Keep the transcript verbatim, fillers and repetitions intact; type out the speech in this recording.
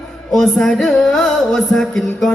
โอซาเดอโอซากินก่อน.